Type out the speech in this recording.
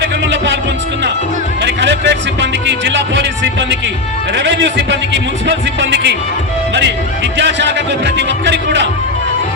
కార్యక్రమంలో పాల్పంచుకున్న మరి కలెక్టరేట్ సిబ్బందికి, జిల్లా పోలీస్ సిబ్బందికి, రెవెన్యూ సిబ్బందికి, మున్సిపల్ సిబ్బందికి, మరి విద్యాశాఖకు ప్రతి ఒక్కరికి కూడా.